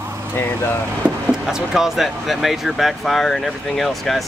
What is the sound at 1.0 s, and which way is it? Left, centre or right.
Speech, right.